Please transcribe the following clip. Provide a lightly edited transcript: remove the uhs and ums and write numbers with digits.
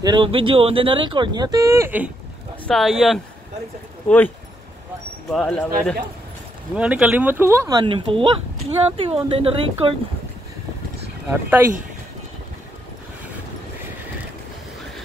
Pero video hindi na record niya ti. Sayang. Uy. Bahala ba na. Mga ni kalimot ko wa man ning puwa. Niya ti hindi na record. Atay.